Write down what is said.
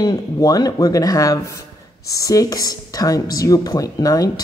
1, we're going to have 6 times 0.9